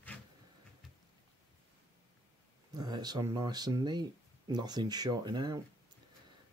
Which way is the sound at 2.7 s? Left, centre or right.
Centre.